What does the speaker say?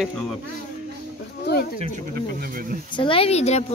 На лапці. Хто я так Тим, що тепер не видно. Це левій.